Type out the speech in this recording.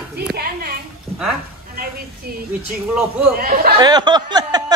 Wiji eneng. Hah? Ana wiji. Wiji kula, Bu.